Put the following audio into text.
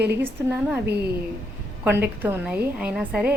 వెలిగిస్తున్నాను, అవి కొండెక్కుతూ ఉన్నాయి. అయినా సరే.